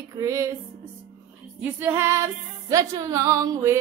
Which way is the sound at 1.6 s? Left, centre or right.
Centre.